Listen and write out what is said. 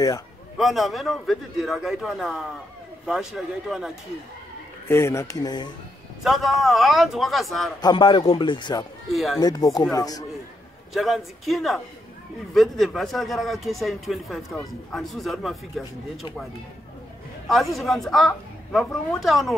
Vanhu hameno birthday rakaitwa naBash, rakaitwa naKina. Nakina. Saka hanzi kwakazara. Pambare complex apo. Netball complex. Zvakanzi Kina birthday bash rake rakakesha in 25,000. Handisi kuziva kuti mafigures ndechokwadi, asi zvikanzi a mapromota ano.